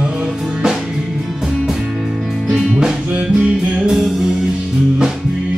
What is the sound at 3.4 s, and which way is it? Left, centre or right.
Music, centre.